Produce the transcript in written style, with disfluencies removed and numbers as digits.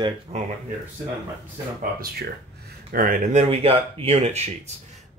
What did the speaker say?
Exact moment here. Sit on Papa's chair. All right, and then we got unit sheets.